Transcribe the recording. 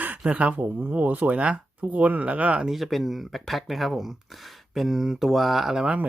นะครับผมโอ้โหสวยนะ ทุกคนแล้วก็อันนี้จะเป็น backpack นะครับผม เป็นตัวอะไรวะเหมือน